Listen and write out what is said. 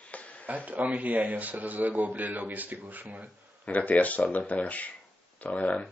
Hát ami hiányozhat, az a Goblin logisztikus majd. Meg a térszaggatás talán.